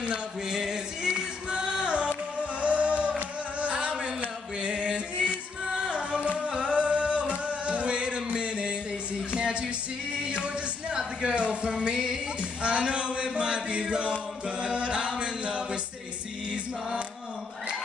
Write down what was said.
In love with Stacy's mom. I'm in love with Stacy's mom. Wait a minute. Stacy, can't you see you're just not the girl for me? I know it might be wrong, but I'm in love with Stacy's mom.